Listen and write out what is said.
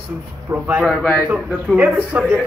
Should provide so the tools. Every subject.